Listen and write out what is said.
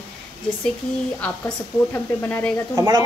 जिससे कि आपका सपोर्ट हम पे बना रहेगा तो हमारा।